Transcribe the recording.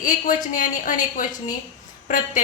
एकवचनी आणि अनेकवचनी प्रत्यय.